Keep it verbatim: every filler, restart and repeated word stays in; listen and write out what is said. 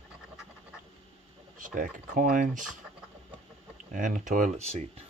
Stack of coins and a toilet seat.